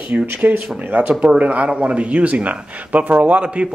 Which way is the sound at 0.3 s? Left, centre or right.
Right.